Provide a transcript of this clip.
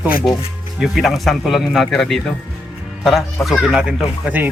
Tubong, yung pinakang santo lang yung natira dito. Tara, pasukin natin to kasi.